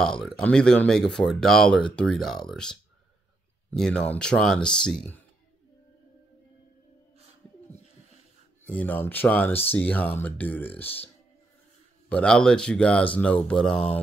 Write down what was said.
I'm either going to make it for $1 or $3. You know, I'm trying to see. You know, I'm trying to see how I'm going to do this. But I'll let you guys know. But